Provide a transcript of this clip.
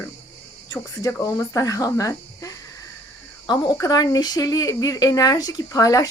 Çok sıcak olmasına rağmen. Ama o kadar neşeli bir enerji ki paylaş.